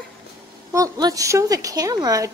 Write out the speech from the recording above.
Well, let's show the camera.